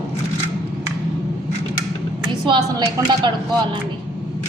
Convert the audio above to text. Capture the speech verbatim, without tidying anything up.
నీసు వాసన లేకుండా కడుక్కోవాలండి.